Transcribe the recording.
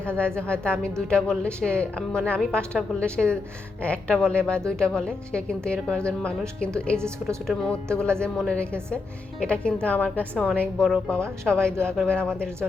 দেখা যায় যে হয়তো আমি দুইটা বললে সে, আমি পাঁচটা বললে সে একটা বলে বা দুইটা বলে, সে কিন্তু এরকম একজন মানুষ। কিন্তু এই যে ছোটো ছোটো মুহূর্তগুলো যে মনে রেখেছে, এটা কিন্তু আমার কাছে অনেক বড় পাওয়া। সবাই দোয়া করবেন আমাদের জন্য।